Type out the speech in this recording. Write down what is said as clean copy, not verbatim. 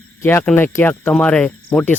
ક્યાંક ને ક્યાંક તમારે મોટી.